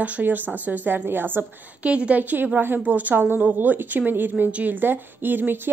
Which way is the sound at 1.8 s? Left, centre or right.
Centre.